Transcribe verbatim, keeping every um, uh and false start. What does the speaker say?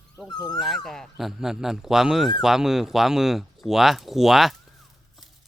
ลงทงหลายกะ นั่นนั่นนั่นขวามือ ขวามือ ขวามือ ขวา ขวา